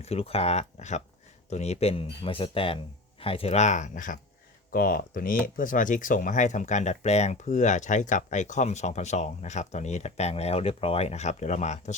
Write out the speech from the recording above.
คือลูกค้านะครับ ตัวนี้เป็น mic stand Hytera นะครับ ก็ตัวนี้เพื่อนสมาชิกส่งมาให้ทำการดัดแปลงเพื่อใช้กับ ICOM 2002 นะครับ ตอนนี้ดัดแปลงแล้วเรียบร้อยนะครับ เดี๋ยวเรามาทด